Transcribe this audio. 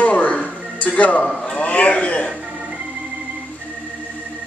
Glory to God. Oh, yeah.